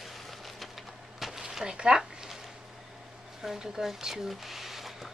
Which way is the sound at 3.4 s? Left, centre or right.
Centre.